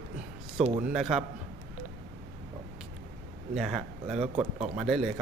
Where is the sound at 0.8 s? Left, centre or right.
Centre.